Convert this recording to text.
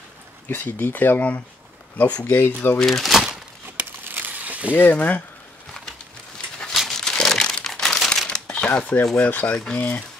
You see detail on them. No fugazis over here. But yeah, man. So, shout out to that website again.